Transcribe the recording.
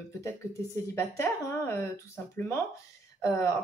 Peut-être que tu es célibataire, hein, tout simplement. Alors,